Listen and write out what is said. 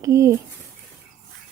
Lagi.